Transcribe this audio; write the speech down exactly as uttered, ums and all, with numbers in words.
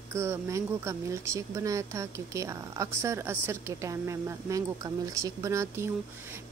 Mango का milk shake बनाया था, क्योंकि अक्सर असर के टाइम में मैंगो का मिल्क शेक बनाती हूँ।